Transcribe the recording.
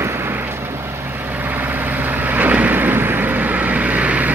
(no speech)